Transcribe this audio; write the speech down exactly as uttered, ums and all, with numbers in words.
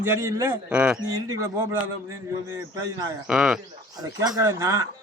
சரியில்லை, ஆ. நீ இருட்டுக்குள்ள போகக்கூடாது அப்படின்னு சொல்லி பேசினாங்க. ம். அதை கேட்கலன்னா.